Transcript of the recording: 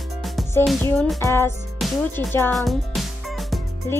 Shen Jun as Zhu Zhichang, Li.